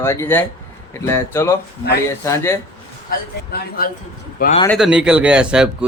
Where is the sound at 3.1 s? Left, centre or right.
Left.